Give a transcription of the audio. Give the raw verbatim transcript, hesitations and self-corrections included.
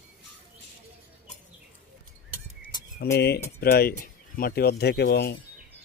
আমি প্রায় মাটি অর্ধেক এবং।